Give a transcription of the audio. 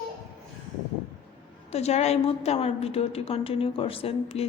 তো যারা এই মুহূর্তে আমার ভিডিওটি কন্টিনিউ করছেন, প্লিজ।